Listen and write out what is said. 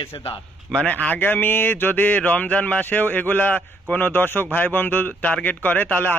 দাঁত। মানে আগামী যদি রমজান মাসেও এগুলা কোনো দর্শক ভাই বন্ধু টার্গেট করে তাহলে।